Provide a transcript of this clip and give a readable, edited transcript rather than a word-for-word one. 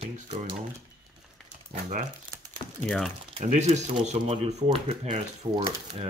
Things going on that. Yeah. And this is also Module 4 prepares for